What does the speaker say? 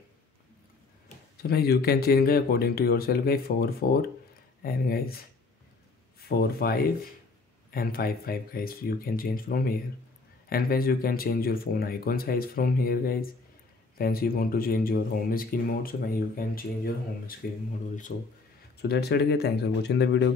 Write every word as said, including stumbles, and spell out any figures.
So friends, you can change guys according to yourself guys, four four and guys four five and five five guys, you can change from here. And friends, you can change your phone icon size from here guys. Friends, you want to change your home screen mode, so you can change your home screen mode also. So that's it guys, thanks for watching the video.